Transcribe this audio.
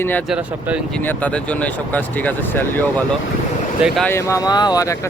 Engineer যারা software engineer তাদের জন্য এইসব কাজ ঠিক আছে, স্যালারিও ভালো। তো এটা এমামা আর একটা।